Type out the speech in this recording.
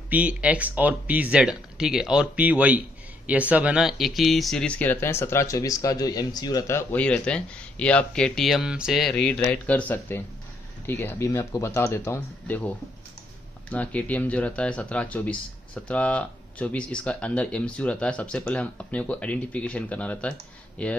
PX और PZ, ठीक है, और PY, ये सब है ना एक ही सीरीज़ के रहते हैं। 1724 का जो MCU रहता है वही रहते हैं। ये आप KTM से रीड राइट कर सकते हैं, ठीक है। अभी मैं आपको बता देता हूँ। देखो अपना KTM जो रहता है 1724 इसका अंदर MCU रहता है। सबसे पहले हम अपने को आइडेंटिफिकेशन करना रहता है। ये।